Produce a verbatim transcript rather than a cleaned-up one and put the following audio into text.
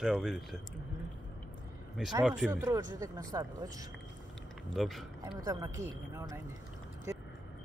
Evo vidite. Mi smo aktivni. Ajmo sutra uveče tek na stabilo, hoćeš? Dobro. Ajmo tamo na Kinju, na onaj.